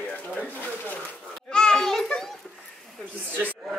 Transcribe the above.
It's just.